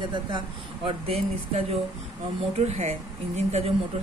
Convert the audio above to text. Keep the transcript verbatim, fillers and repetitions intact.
जाता था। और then इसका जो मोटर है, इंजन का जो मोटर।